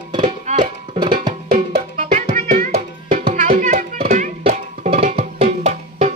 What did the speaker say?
কঁকাল ভাঙা, খাও।